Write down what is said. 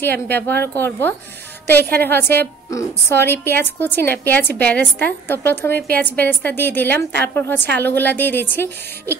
আমি ব্যবহার করব। তো এখানে হচ্ছে সরি পেঁয়াজ কুচি না, পেঁয়াজ বেরেস্তা। তো প্রথমে পেঁয়াজ বেরেস্তা দিয়ে দিলাম, তারপর হচ্ছে আলুগুলা দিয়ে দিচ্ছি।